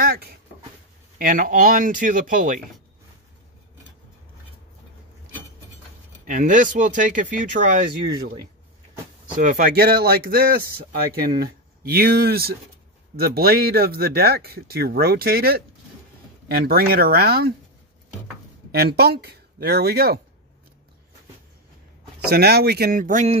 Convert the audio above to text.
Back and onto the pulley. And this will take a few tries usually. So if I get it like this, I can use the blade of the deck to rotate it and bring it around, and bunk, there we go. So now we can bring